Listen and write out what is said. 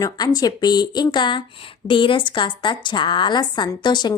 అని చెప్పి ఇంకా ధీరజ్ కాస్త చాలా సంతోషంగా.